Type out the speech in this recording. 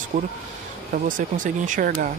Escuro, para você conseguir enxergar.